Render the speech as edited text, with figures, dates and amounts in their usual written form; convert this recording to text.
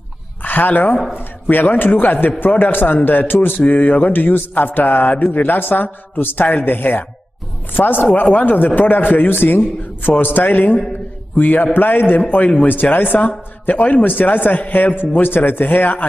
Hello, we are going to look at the products and tools we are going to use after doing relaxer to style the hair. First, one of the products we are using for styling, we apply the oil moisturizer. The oil moisturizer helps moisturize the hair.